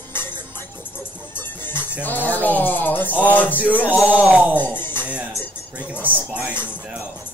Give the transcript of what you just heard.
Kevin Arnold. Oh, dude. Oh, man. Breaking the spine, no doubt.